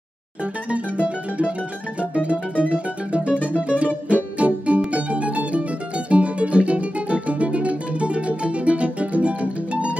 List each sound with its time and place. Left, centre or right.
2.0 s music: right